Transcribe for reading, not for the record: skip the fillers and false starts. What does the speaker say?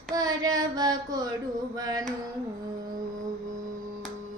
ವರವ ಕೊಡುವನು.